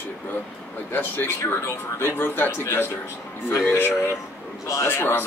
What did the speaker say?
Shit, bro. Like, that's Shakespeare. They wrote that together. You feel me? Yeah. That's where I'm